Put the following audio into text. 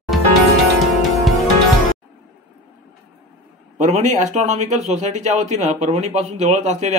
Parbhani astronomical सोसायटीच्या वतीनं परभणीपासून जवळच असलेल्या.